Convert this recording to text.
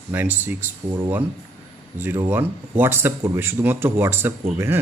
964101। WhatsApp করবে, শুধুমাত্র WhatsApp করবে, হ্যাঁ।